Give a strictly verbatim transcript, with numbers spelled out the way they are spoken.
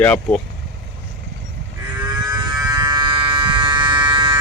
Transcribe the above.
Hapo.